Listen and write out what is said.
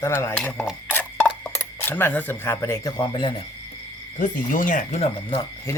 แต่ละหลายยี่ห้อ คันบ้านสาวเสริมขาดปลาแดกเจ้าของไปแล้วเนี่ย คือสิอยู่ยากอยู่เนาะแบบเนาะเฮ็ด